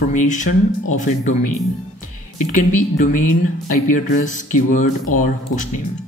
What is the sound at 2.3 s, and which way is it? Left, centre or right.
Speech, left.